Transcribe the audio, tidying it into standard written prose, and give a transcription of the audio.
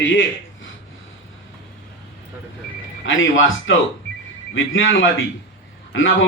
एक आणि वास्तव विज्ञानवादी अण्णाभाऊ.